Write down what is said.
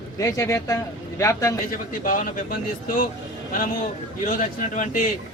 దేశవ్యాప్తంగా దేశభక్తి భావన పెంపొందిస్తూ మనము ఈరోజు వచ్చినటువంటి.